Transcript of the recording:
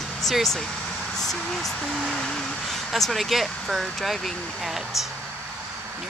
Seriously. Seriously. That's what I get for driving at near.